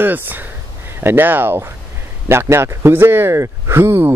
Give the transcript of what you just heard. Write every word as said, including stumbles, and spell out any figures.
This. And now, knock knock, who's there? Who?